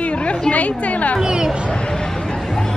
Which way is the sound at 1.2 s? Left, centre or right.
Right.